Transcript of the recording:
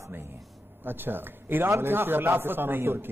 नहीं है। अच्छा, ईरान के यहाँ खिलाफत नहीं होती।